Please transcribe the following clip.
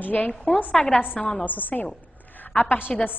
Dia em consagração a Nosso Senhor. A partir das